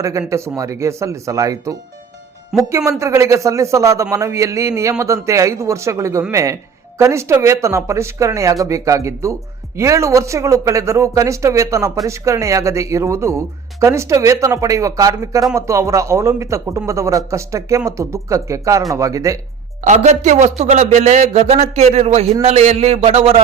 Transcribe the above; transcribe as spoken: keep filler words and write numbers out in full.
ಗಂಟೆ ಸುಮಾರಿಗೆ ಸಲ್ಲಿಸಲಾಯಿತು. ಮುಖ್ಯಮಂತ್ರಿಗಳಿಗೆ ಸಲ್ಲಿಸಲಾದ ಮನವಿಯಲ್ಲಿ ನಿಯಮದಂತೆ ಐದು ವರ್ಷಗಳಿಗೊಮ್ಮೆ ಕನಿಷ್ಠ ವೇತನ ಪರಿಷ್ಕರಣೆಯಾಗಬೇಕಾಗಿದ್ದು, ಏಳು ವರ್ಷಗಳು ಕಳೆದರೂ ಕನಿಷ್ಠ ವೇತನ ಪರಿಷ್ಕರಣೆಯಾಗದೇ ಇರುವುದು ಕನಿಷ್ಠ ವೇತನ ಪಡೆಯುವ ಕಾರ್ಮಿಕರ ಮತ್ತು ಅವರ ಅವಲಂಬಿತ ಕುಟುಂಬದವರ ಕಷ್ಟಕ್ಕೆ ಮತ್ತು ದುಃಖಕ್ಕೆ ಕಾರಣವಾಗಿದೆ. ಅಗತ್ಯ ವಸ್ತುಗಳ ಬೆಲೆ ಗಗನಕ್ಕೇರಿರುವ ಹಿನ್ನೆಲೆಯಲ್ಲಿ ಬಡವರ.